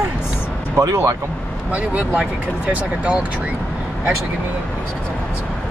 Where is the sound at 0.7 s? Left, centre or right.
Right.